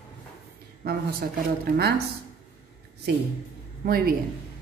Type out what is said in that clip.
Vamos a sacar otra más. Sí, muy bien.